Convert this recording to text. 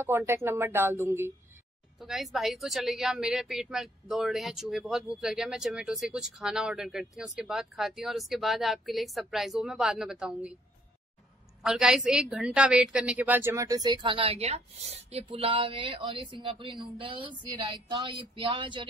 Contact number डाल दूंगी। तो गाइस भाई तो चले गया, मेरे पेट में दौड़ रहे हैं चूहे, बहुत भूख लग रही है। मैं जोमेटो से कुछ खाना ऑर्डर करती हूँ, उसके बाद खाती हूँ और उसके बाद आपके लिए एक सरप्राइज वो मैं बाद में बताऊंगी। और गाइस 1 घंटा वेट करने के बाद जोमेटो से खाना आ गया। ये पुलाव है और ये सिंगापुरी नूडल्स, ये रायता, ये प्याज और।